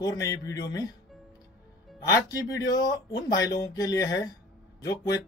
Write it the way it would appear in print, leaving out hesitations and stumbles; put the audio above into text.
और नई वीडियो में। आज की वीडियो उन भाई लोगों के लिए है जो कुवैत।